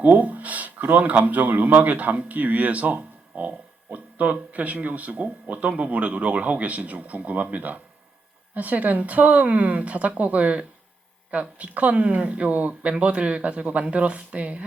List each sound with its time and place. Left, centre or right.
0.0 s speech: right